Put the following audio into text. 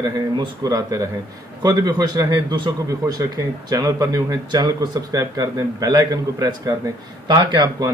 रहें, मुस्कुराते रहें, खुद भी खुश रहें, दूसरों को भी खुश रखें। चैनल पर न्यू हैं, चैनल को सब्सक्राइब कर दें, बेल आइकन को प्रेस कर दें ताकि आपको।